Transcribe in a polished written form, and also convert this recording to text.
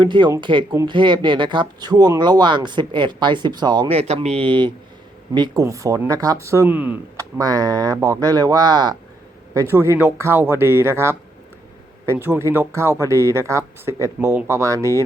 พื้นที่ของเขตกรุงเทพเนี่ยนะครับ ช่วงระหว่าง 11 ไป 12 เนี่ยจะมีกลุ่มฝนนะครับ ซึ่งแหมบอกได้เลยว่า เป็นช่วงที่นกเข้าพอดีนะครับ เป็นช่วงที่นกเข้าพอดีนะครับ 11 โมงประมาณนี้